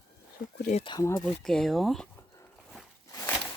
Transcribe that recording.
소쿠리에 담아 볼게요.